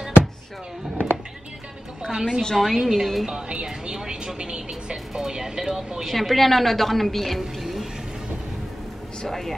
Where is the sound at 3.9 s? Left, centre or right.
Centre.